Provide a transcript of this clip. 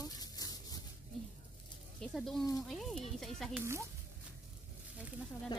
Eh, kaysa doon, eh, isa-isahin mo. Kaya mas maganda.